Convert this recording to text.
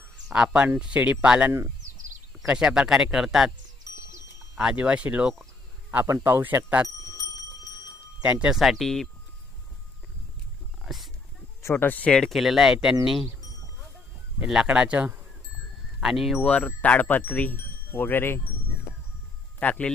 आपण शेळी पालन कशा प्रकारे करतात आदिवासी लोक, आपण पाहू शकतात. त्यांच्यासाठी छोटं शेड केलेलं आहे त्यांनी लाकडाचं आणि वर ताडपत्री वगैरे टाकलेली.